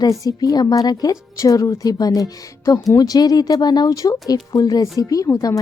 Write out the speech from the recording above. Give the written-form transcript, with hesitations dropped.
Recipe અમારા ઘેર જરૂરથી બને. તો હું જે રીતે બનાવું છું એ ફૂલ રેસીપી હું તમારી.